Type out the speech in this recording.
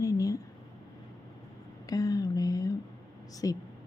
เนี้ย 9แล้ว 10